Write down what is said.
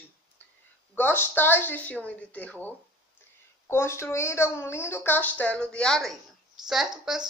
Gostais de filme de terror? Construíram um lindo castelo de areia. Certo, pessoal?